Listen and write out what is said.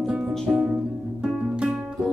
До пучин.